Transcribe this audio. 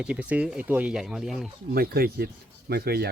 จะไปซื้อไอ้ตัวใหญ่ๆมาเลี้ยงนี่ ไม่เคยคิด ไม่เคยอยาก